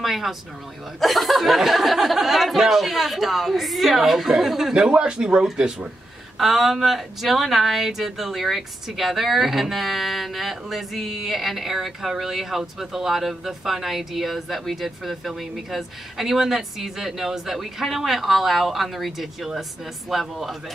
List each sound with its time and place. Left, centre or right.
0.0 s speech: centre
6.3 s speech: centre